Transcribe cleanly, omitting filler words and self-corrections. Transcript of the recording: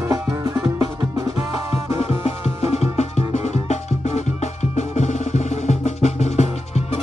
(no speech)